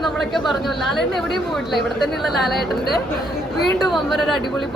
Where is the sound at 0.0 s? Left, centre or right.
Centre.